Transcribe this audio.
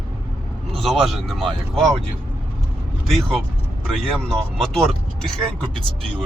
Ну, зауважень немає, як в Audi. Тихо, приємно. Мотор тихенько підспівує.